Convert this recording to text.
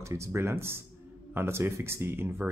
To its brilliance, and that's how you fix the inverted.